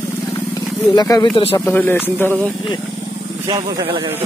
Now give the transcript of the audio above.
এলাকার ভিতরে সাপটা হইলে চিন্তা করা যায়। বিশাল বড়।